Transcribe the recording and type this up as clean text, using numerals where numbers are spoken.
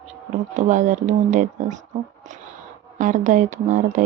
फक्त बाजार लिहून द्यायचा असतो. अर्धा इथून अर्धा.